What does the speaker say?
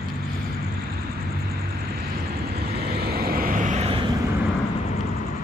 (no speech)